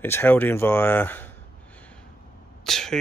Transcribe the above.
It's held in via two